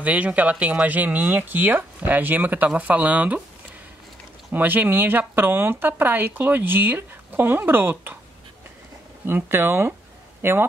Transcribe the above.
Vejam que ela tem uma geminha aqui, ó. É a gema que eu tava falando. Uma geminha já pronta para eclodir com um broto. Então, é uma